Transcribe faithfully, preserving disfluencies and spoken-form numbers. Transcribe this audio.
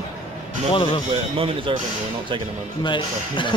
One of them. We're, moment is everything. We're not taking a moment. Mate. So, you know.